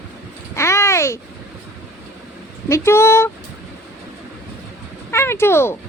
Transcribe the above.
এই মিঠু, এই মিঠু।